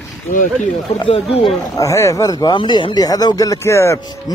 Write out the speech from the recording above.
كي فرد قوة. هي فرد قوة، مليح مليح. هذا وقال لك.